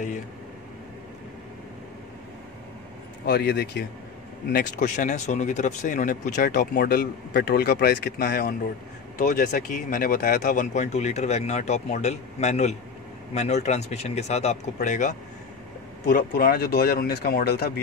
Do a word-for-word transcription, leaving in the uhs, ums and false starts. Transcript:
ये। और ये देखिए, नेक्स्ट क्वेश्चन है सोनू की तरफ से, इन्होंने पूछा है top model petrol का प्राइस कितना है ऑन रोड। तो जैसा कि मैंने बताया था one point two litre WagonR top model manual manual transmission के साथ आपको पड़ेगा। पूरा पुराना जो दो हज़ार उन्नीस का मॉडल था।